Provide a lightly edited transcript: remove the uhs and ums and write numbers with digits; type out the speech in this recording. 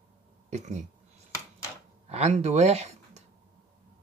2. عند 1.